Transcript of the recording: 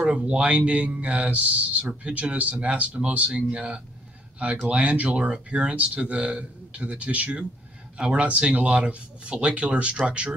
Of winding, serpiginous, anastomosing glandular appearance to the tissue. We're not seeing a lot of follicular structure.